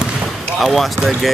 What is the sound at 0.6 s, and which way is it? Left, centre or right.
Speech, centre.